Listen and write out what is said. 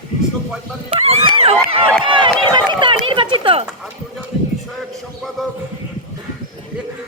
245 নির্বাচিত, নির্বাচিত। আন্তর্জাতিক বিষয়ক সম্পাদক।